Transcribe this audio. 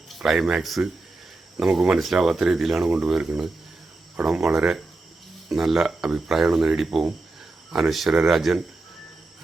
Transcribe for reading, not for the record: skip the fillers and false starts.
Climax നമുക്ക് മനസ്സിലാവാത്ത രീതിയിലാണ് കൊണ്ടുപോയിരിക്കുന്നത്. പടം വളരെ നല്ല അഭിപ്രായമാണ് നേടിപ്പോവും. അനശ്വര രാജൻ.